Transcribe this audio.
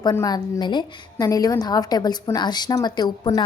Open ಮಾಡಿದ್ಮೇಲೆ ನಾನಿಲ್ಲಿ ಒಂದು half table spoon ಅರಿಶಿನ ಮತ್ತು ಉಪ್ಪನ್ನ.